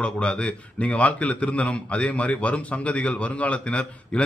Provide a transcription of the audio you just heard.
போடக்கூடாது. நீங்க வாழ்க்கையில திருந்தணும். அதே மாதிரி வரும் சங்கதிகள், வருங்காலத்தினர்.